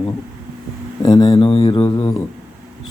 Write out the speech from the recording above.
నేను ఈరోజు.